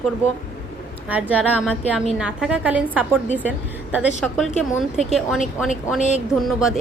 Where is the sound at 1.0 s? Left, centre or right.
Centre.